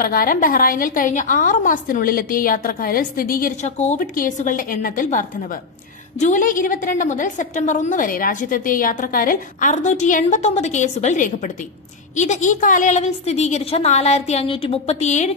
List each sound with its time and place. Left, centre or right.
0.0 s a woman's voice: left